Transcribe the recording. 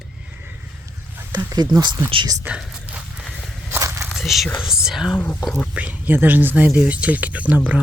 А так відносно чисто. Це ще вся в укропі. Я навіть не знаю, де його стільки тут набрала.